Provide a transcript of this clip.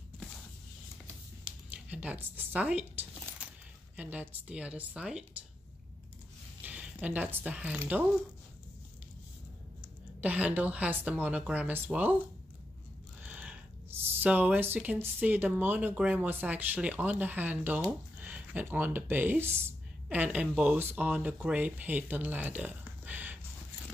And that's the side, and that's the other side, and that's the handle. The handle has the monogram as well. So as you can see, the monogram was actually on the handle and on the base and embossed on the gray patent leather.